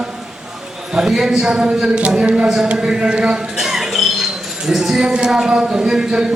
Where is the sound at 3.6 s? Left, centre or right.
Centre.